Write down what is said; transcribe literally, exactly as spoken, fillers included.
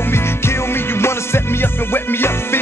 Me, kill me, you wanna set me up and wet me up.